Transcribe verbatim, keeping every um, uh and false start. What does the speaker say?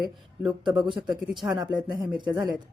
लोक तर बघू शकता किती छान आपल्या इथनं ह्या मिरच्या झाल्यात.